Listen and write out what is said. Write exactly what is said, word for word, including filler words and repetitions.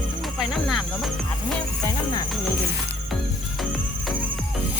มันไปน้ำน้ำแล้วมันขาดแห้งไปน้ำน้ำนี่เลยดิ